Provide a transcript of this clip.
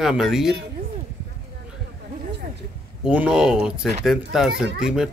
A medir 1,70 centímetros.